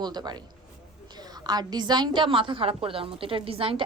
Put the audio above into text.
বলতে পারি। আর ডিজাইনটা মাথা খারাপ করে দেওয়ার মতো, এটার ডিজাইনটা।